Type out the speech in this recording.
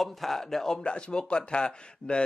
ថាដែលអ៊ំដាក់ឈ្មោះគាត់ថា